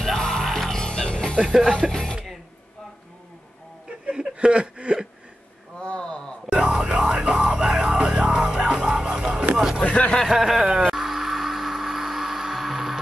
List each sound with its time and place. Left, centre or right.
0.0 s music: centre
0.8 s music: left
1.4 s speech: centre
1.7 s speech: centre
4.0 s a sound: right
5.8 s a sound: left
6.5 s music: right
9.8 s speech: left
10.2 s speech: centre
10.6 s speech: right
11.1 s music: centre